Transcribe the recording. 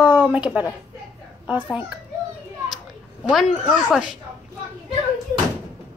Make it better. I think. One question.